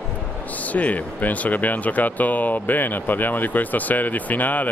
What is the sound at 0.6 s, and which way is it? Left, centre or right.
Speech, left.